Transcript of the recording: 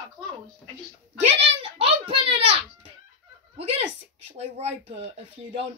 Closed. I just Get in! Open it up! We're gonna sexually rape her if you don't.